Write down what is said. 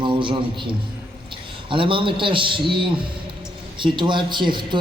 Małżonki. Ale mamy też i sytuację, w